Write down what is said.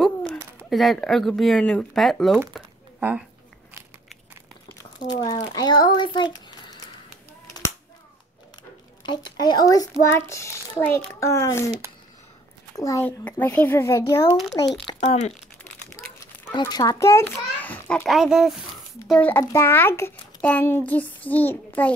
Is that going to be your new pet, Lope? Huh? Well, I always watch like my favorite video, like Shopkins. Like there's a bag, then you see like.